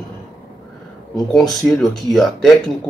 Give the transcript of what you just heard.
Um conselho aqui a técnico.